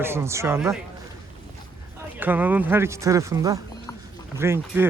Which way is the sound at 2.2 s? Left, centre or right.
Centre.